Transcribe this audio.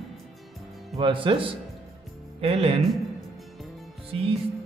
versus ln C.